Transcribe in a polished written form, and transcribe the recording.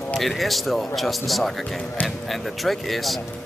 It is still just a soccer game, and the trick is